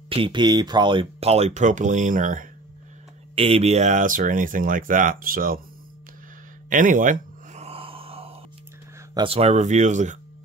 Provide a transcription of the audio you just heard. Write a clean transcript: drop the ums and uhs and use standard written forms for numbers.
PP, probably polypropylene or ABS or anything like that. So anyway, that's my review of the